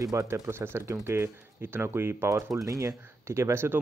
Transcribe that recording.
बात है प्रोसेसर क्योंकि इतना कोई पावरफुल नहीं है, ठीक है। वैसे तो।